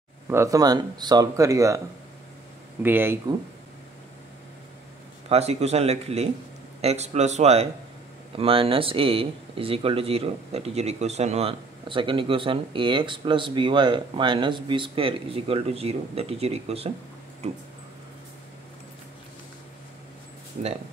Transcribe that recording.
ବର୍ତ୍ତମାନ solve କରିବା bi କୁ। First equation ଲେଖିଲି x plus y minus a is equal to 0, that is your equation 1. Second equation, ax plus by minus b square is equal to 0, that is your equation 2. Then.